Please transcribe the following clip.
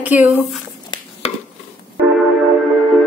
You.